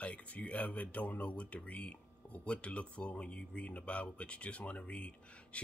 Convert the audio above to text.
Like, if you ever don't know what to read or what to look for when you reading the Bible, but you just want to read, she